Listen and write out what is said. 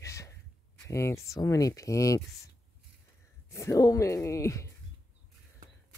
Pinks, so many pinks. So many.